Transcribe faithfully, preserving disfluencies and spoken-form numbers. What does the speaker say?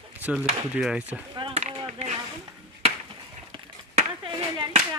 चल्दै फुटिरहेको छ।